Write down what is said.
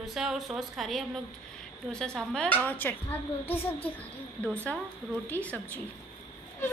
डोसा और सॉस खा रहे हैं हम लोग, डोसा सांभर और चटनी। आप रोटी सब्जी खा रहे हो? डोसा रोटी सब्जी।